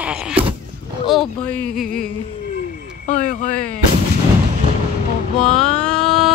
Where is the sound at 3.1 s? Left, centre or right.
Left.